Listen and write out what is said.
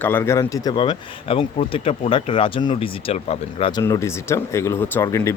Colour গ্যারান্টিতে পাবেন এবং প্রত্যেকটা প্রোডাক্ট রাজন্য ডিজিটাল পাবেন। রাজন্য ডিজিটাল, এগুলো হচ্ছে অর্গেন্ডি।